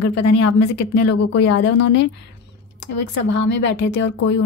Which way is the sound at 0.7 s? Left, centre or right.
Left.